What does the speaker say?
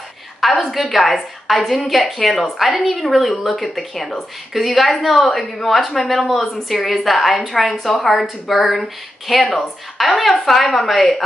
I was good, guys. I didn't get candles. I didn't even really look at the candles because you guys know, if you've been watching my minimalism series, that I am trying so hard to burn candles. I only have 5 on my